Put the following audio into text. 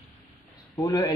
10.